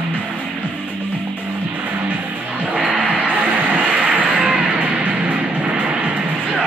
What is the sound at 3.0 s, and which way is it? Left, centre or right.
Music, right.